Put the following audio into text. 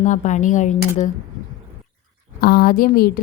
പണി കഴിഞ്ഞത്. ആദ്യം വീട്ടിൽ.